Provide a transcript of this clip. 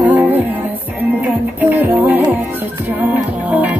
순간 불어해지죠.